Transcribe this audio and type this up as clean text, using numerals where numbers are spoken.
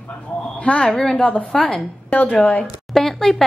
Huh, I ruined all the fun. Killjoy. Bentley.